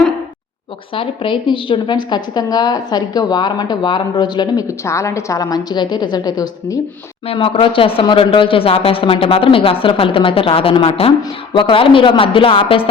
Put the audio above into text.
ఒకసారి ప్రయత్నించి చూడండి ఫ్రెండ్స్. ఖచ్చితంగా సరిగ్గా వారం అంటే వారం రోజుల్లోనే మీకు చాలా అంటే చాలా మంచిగా అయితే రిజల్ట్ అయితే వస్తుంది. మేము ఒక రోజు చేస్తాము, 2 రోజులు చేసి ఆపేస్తామంటే మాత్రం మీకు అస్సలు ఫలితం అయితే రాదనమాట. ఒకవేళ మీరు మధ్యలో ఆపేస్తా.